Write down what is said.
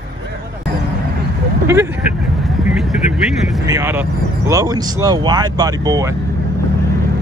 Look at that. The wing on this Miata. Low and slow, wide body boy.